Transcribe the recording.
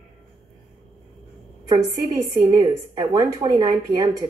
From CBC News, at 1:29 p.m. today.